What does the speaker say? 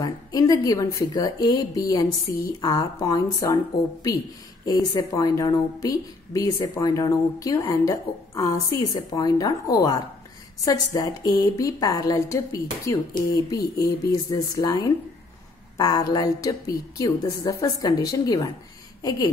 In the given figure, A, B and C are points on OP. A is a point on OP, B is a point on OQ and C is a point on OR, such that AB parallel to PQ. AB is this line parallel to PQ. This is the first condition given. Again,